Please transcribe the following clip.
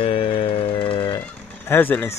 هذا الإنسان.